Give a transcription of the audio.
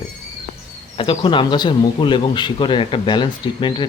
এতক্ষণ আম গাছের মুকুল এবং শিকড়ের একটা ব্যালেন্স ট্রিটমেন্টের।